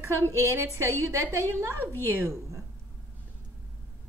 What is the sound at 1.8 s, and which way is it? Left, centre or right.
Speech, left.